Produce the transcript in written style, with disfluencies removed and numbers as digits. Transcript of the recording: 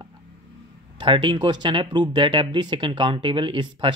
13 question है, prove that every second countable is first।